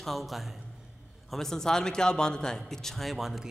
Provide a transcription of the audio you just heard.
इच्छाओं का है। हमें संसार में क्या बांधता है? इच्छाएं बांधती।